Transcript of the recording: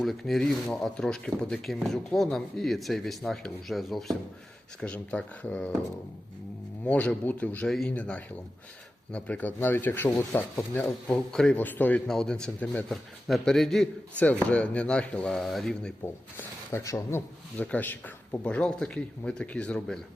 Вулик не рівно, а трошки під якимось уклоном, і цей весь нахил вже зовсім, скажімо так, може бути вже і не нахилом. Наприклад, навіть якщо от так криво стоїть на 1 см напереді, це вже не нахил, а рівний пол. Так що, ну, заказчик побажав такий, ми такий зробили.